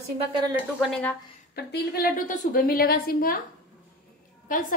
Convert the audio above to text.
Simba कह रहा लड्डू बनेगा, पर तिल के लड्डू तो सुबह मिलेगा सिम्बा, कल।